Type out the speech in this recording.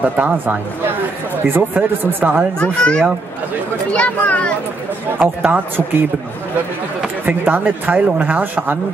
Dasein? Wieso fällt es uns da allen so schwer, auch da zu geben? Fängt da nicht Teile und Herrsche an,